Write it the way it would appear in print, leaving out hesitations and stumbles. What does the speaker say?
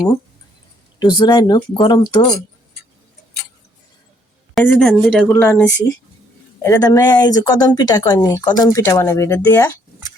একটু জোড়াই নোক, গরম তো। এই যে ধান দুইটা গুলো আনেছি, এটা তো মেয়ে এই যে কদম পিঠা কয়নি, কদম পিঠা বানাবে এটা দিয়া।